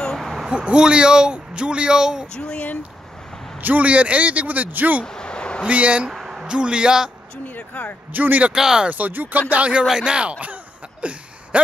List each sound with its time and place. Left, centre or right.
0.2 s a sound: centre
0.5 s speech: right
2.3 s speech: left
3.8 s speech: right
5.0 s a sound: centre
5.7 s speech: right
6.2 s speech: centre
7.4 s speech: left
8.1 s speech: right
8.5 s speech: centre
8.9 s speech: right
9.5 s speech: right
9.8 s speech: right
10.5 s a sound: right